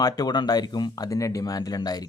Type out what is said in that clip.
മാറ്റം ഇവിടെ ഉണ്ടായിരിക്കും, അതിന്റെ ഡിമാൻഡിലുണ്ടായിരിക്കും.